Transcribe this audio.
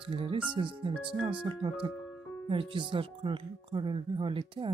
Görüntüleri sizler için hazırladık. Bergüzar Korel ve Halit.